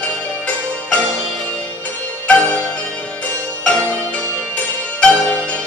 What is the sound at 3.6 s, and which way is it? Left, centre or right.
Music, centre.